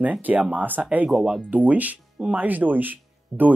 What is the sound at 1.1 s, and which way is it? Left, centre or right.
Speech, centre.